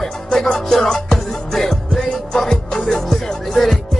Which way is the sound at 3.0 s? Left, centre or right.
Centre.